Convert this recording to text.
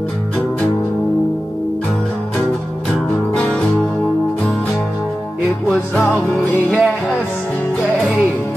It was only yesterday.